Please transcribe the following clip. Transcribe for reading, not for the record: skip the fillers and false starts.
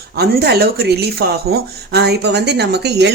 அந்த அளவுக்கு ரிலீஃப் ஆகும். இப்போ வந்து நமக்கு